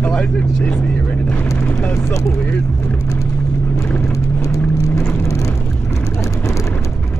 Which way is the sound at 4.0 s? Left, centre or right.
Left.